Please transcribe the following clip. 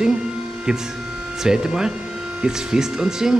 Jetzt zweite Mal, jetzt fest anziehen.